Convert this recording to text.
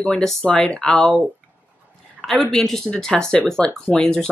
Going to slide out. I would be interested to test it with like coins or